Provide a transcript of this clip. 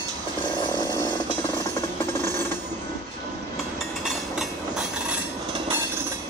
(no speech)